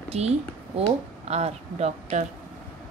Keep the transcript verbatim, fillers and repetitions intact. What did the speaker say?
T O R, doctor.